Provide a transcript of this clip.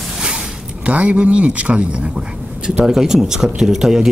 だいぶ2に近いんじゃないこれ。ちょっとあれか、いつも使ってるタイヤゲ